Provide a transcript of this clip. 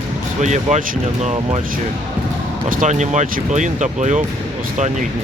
Своє бачення на матчі, останні матчі плей-ін та плей-офф останніх днів.